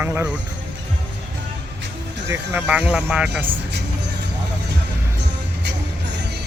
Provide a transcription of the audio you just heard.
Bangla road, যেখানে Bangla mart আছে।